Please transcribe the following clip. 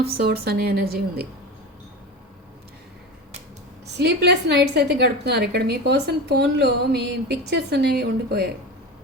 Of swords అనే energy ఉంది. Sleepless nights అయితే గడుపుతున్నారు. ఇక్కడ మీ పర్సన్ ఫోన్లో మీ పిక్చర్స్ అనేవి ఉండిపోయాయి.